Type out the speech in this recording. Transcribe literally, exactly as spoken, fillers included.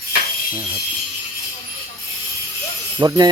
นี่ครับ รถใหญ่